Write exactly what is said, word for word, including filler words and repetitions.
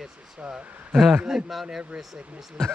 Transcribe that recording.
It's uh, be like Mount Everest. They can just leave.